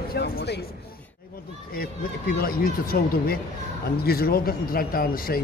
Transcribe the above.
I want people like you to toe the whip, and you're all getting dragged down the same.